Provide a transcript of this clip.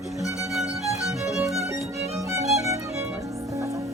맛있어. 가자.